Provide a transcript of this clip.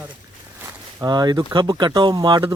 ಇದು ಕಬ್ಬು ಕಟಾವು ಮಾಡಿದ.